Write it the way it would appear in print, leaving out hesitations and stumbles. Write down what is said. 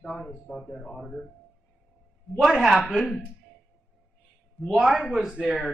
Telling us about that, Auditor. What happened? Why was there